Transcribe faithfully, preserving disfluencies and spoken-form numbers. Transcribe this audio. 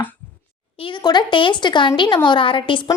இது கூட டேஸ்ட்டுக்காண்டி நம்ம ஒரு அரை டீஸ்பூன்.